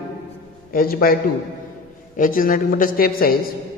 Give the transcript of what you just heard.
H by 2. H is nothing but the step size.